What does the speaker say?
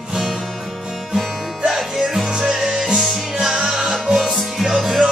Takie róże ścina boski.